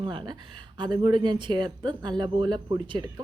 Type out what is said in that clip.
അതും കൂടി ഞാൻ ചേർത്ത് നല്ലപോലെ പൊടിച്ചെടുക്കും.